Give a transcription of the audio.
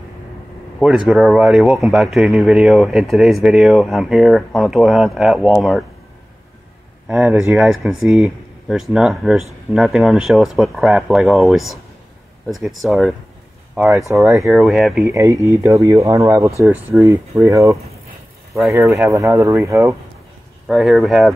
What is good, everybody? Welcome back to a new video. In today's video, I'm here on a toy hunt at Walmart. And as you guys can see, there's nothing on the shelves but crap like always. Let's get started. Alright, so right here we have the AEW Unrivaled Series 3 Riho. Right here we have another Riho. Right here we have